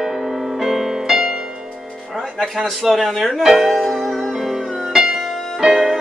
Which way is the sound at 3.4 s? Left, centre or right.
Centre.